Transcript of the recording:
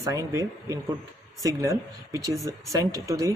Sine wave input signal which is sent to the